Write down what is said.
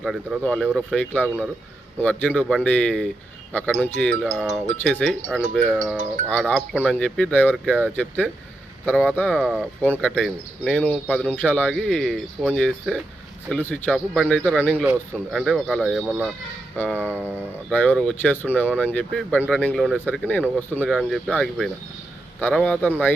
మాట్లాడిన తర్వాత వాళ్ళు ఎవరో ఫ్రేక్ లాగా ఉన్నారు, నువ్వు అర్జెంటు బండి అక్కడ నుంచి వచ్చేసేయి అండ్ ఆడ ఆపుకోండి అని చెప్పి డ్రైవర్కి చెప్తే తర్వాత ఫోన్ కట్ అయింది. నేను 10 నిమిషాలు ఆగి ఫోన్ చేస్తే cell switch off, బండి అయితే రన్నింగ్లో వస్తుంది. అంటే ఒకవేళ ఏమన్నా డ్రైవర్ వచ్చేస్తుండేమోనని చెప్పి బండి రన్నింగ్లో ఉండేసరికి నేను వస్తుందిగా అని చెప్పి ఆగిపోయినా. తర్వాత నైట్.